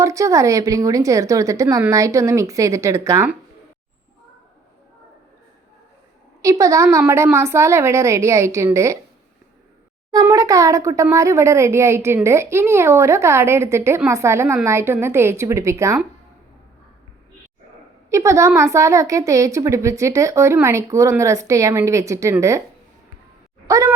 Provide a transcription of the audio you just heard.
കുറച്ച് കറിവേപ്പിലയും കൂടിയും ചേർത്ത് കൊടുത്തിട്ട് നന്നായിട്ടൊന്ന് മിക്സ് ചെയ്തിട്ടെടുക്കാം. ഇപ്പോൾ ദാ നമ്മുടെ മസാല ഇവിടെ റെഡി ആയിട്ടുണ്ട്. നമ്മുടെ കാടക്കുട്ടന്മാർ ഇവിടെ റെഡി ആയിട്ടുണ്ട്. ഇനി ഓരോ കാട എടുത്തിട്ട് മസാല നന്നായിട്ടൊന്ന് തേച്ച് പിടിപ്പിക്കാം. ഇപ്പോൾ ദാ മസാല ഒക്കെ തേച്ച് പിടിപ്പിച്ചിട്ട് 1 മണിക്കൂർ ഒന്ന് റെസ്റ്റ് ചെയ്യാൻ വേണ്ടി വെച്ചിട്ടുണ്ട്. ഒരു